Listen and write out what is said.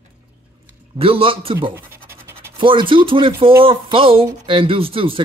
Good luck to both. 42, 24, 4, and deuce deuce.